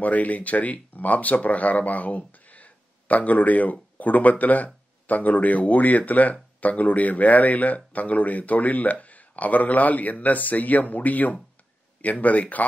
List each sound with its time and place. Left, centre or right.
0.0 s speech: left